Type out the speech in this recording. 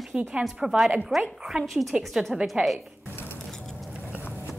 Pecans provide a great crunchy texture to the cake.